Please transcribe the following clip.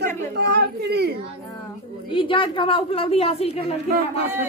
ई जाति के हमरा उपलब्धि हासिल कर लेलकै।